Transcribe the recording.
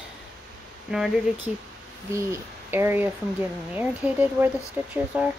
In order to keep the area from getting irritated where the stitches are.